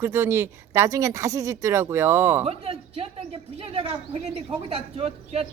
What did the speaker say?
그러더니 나중엔 다시 짓더라고요. 먼저 지었던 게 부셔져 갖고 그랬는데 거기다.